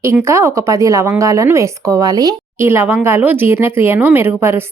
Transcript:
ఇంకా ఒక 10 లవంగాలను వేసుకోవాలి. ఈ లవంగాలు జీర్ణక్రియను మెరుగుపరుస్తాయి.